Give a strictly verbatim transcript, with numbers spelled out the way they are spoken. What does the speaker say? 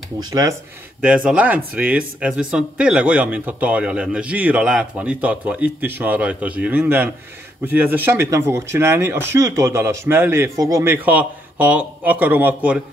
Hús lesz, de ez a láncrész, ez viszont tényleg olyan, mintha tarja lenne. Zsírral át van itatva, itt is van rajta zsír, minden. Úgyhogy ezzel semmit nem fogok csinálni. A sült oldalas mellé fogom, még ha, ha akarom, akkor.